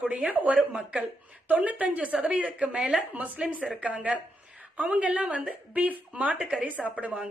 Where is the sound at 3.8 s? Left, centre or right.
Right.